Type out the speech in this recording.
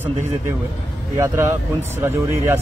संदेश देते हुए। यात्रा पुंछ, राजौरी, रियासी।